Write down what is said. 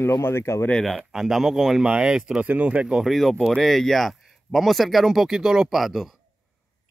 Loma de Cabrera. Andamos con el maestro haciendo un recorrido por ella. Vamos a acercar un poquito los patos.